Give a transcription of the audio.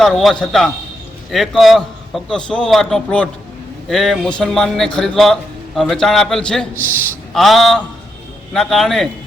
હોવા છતાં એક ફક્ત 100 વારનો પ્લોટ એ મુસલમાનને ખરીદવા વેચાણ આપેલ છે. આના કારણે.